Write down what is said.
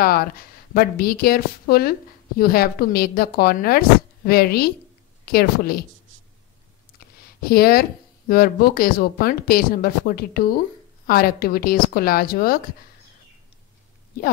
But be careful, you have to make the corners very carefully. Here your book is opened, page number 42. Our activity is collage work.